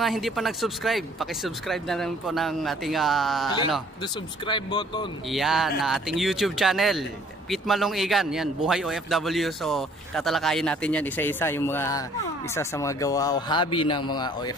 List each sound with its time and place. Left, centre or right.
0.0 s speech: centre
4.5 s speech: centre
5.3 s speech: centre